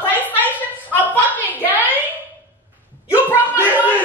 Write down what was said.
PlayStation? A fucking game? You broke my